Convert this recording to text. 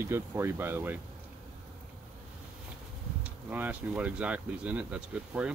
Good for you, by the way. Don't ask me what exactly is in it that's good for you.